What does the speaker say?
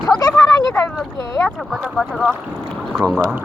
저게 사랑의 절벽이에요. 저거 저거 저거. 그런가?